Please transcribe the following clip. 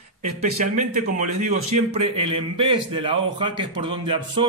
Especialmente, como les digo siempre, el envés de la hoja, que es por donde absorbe.